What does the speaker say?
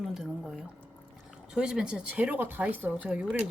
되는 거예요. 저희 집엔 진짜 재료가 다 있어요. 제가 요리를